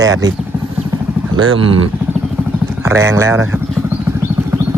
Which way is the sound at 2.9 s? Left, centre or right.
Centre.